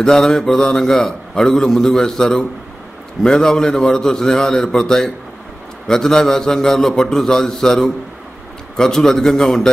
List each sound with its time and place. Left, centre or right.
0.0 s a man's voice: centre